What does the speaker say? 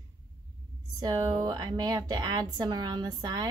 So I may have to add some around the side.